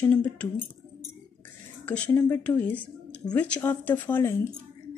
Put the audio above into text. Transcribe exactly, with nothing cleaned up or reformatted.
Question number two. Question number two is, which of the following